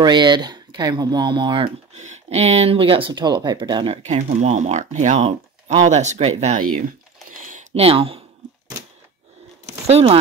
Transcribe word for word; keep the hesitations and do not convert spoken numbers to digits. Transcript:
Bread came from Walmart. And we got some toilet paper down there. It came from Walmart. Yeah, all, all that's great value. Now, Food Lion.